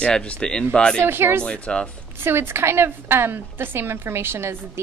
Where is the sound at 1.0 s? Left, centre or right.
Right.